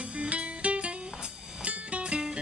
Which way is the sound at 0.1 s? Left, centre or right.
Right.